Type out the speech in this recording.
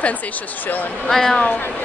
Pensei's just chilling. I know.